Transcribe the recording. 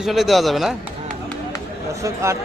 হলে দেওয়া যাবে না দর্শক?